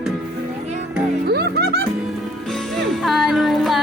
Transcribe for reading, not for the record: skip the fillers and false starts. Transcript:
Ano.